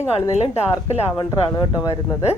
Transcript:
കാണുന്നതിലും dark lavender ആണ് കേട്ടോ വരുന്നത്.